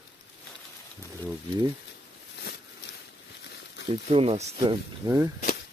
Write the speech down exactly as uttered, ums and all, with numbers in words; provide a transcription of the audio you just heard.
Drugi. I tu następny.